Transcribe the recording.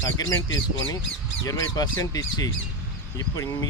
Agreement తీసుకొని 20% ఇచ్చి ఇప్పుడు.